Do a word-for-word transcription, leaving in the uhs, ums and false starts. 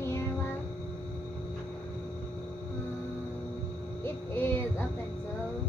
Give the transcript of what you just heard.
Here, well, um, it is a pencil.